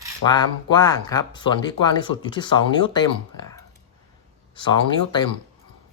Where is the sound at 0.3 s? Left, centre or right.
Centre.